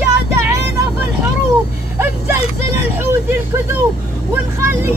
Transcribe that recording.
دعينا في الحروب، نزلزل الحوثي الكذوب ونخلي.